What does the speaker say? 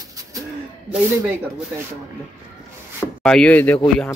नहीं नहीं, मैं ही करूँगा, टेंशन मत ले। भाइयों ये देखो यहाँ।